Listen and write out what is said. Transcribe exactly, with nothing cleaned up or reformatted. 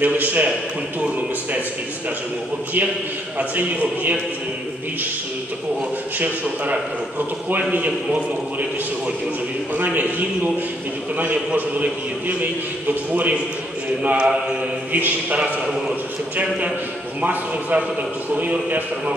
Не лише культурно-мистецький, скажімо, об'єкт, а це є об'єкт більш такого ширшого характеру, протокольний, як модно говорити сьогодні. Отже, від виконання гімну, від виконання «Боже великий єдиний» до творів на вірші Тараса Григоровича Шевченка в масових заходах духовий оркестр мав.